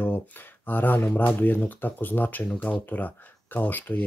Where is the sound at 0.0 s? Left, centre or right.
Left.